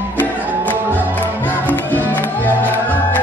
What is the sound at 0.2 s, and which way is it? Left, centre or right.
Music, left.